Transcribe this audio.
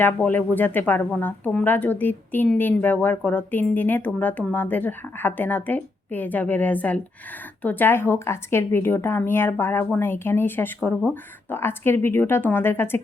যা বলে বোঝাতে পারবো না। তোমরা যদি 3 দিন ব্যবহার করো, 3 দিনে তোমরা তোমাদের হাতে নাতে পেয়ে যাবে রেজাল্ট। তো যাই হোক, আজকের ভিডিওটা আমি আর বাড়াবো না, এখানেই শেষ করব। তো আজকের ভিডিওটা তোমাদের কাছে।